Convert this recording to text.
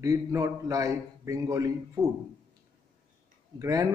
Did not like Bengali food. Gran.